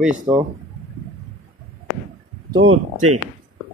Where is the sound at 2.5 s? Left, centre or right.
Right.